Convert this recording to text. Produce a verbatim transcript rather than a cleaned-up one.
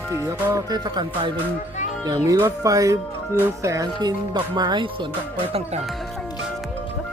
สีแล้วก็เทศกาลไฟเป็นอย่างมีรถไฟเรืองแสงเป็นดอกไม้สวนดอกไม้ต่างๆ